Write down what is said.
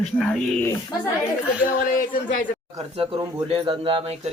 देवाला यायचं आणि जायचं. खर्च करून भोले गंगामाई.